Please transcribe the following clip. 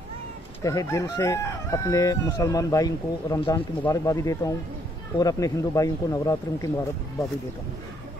तहे दिल से अपने मुसलमान भाइयों को रमज़ान की मुबारकबादी देता हूँ और अपने हिंदू भाइयों को नवरात्रों की मुबारकबादी देता हूँ।